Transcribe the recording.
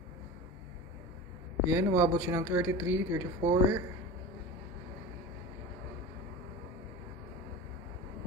Yan, umabot siya ng 33, 34.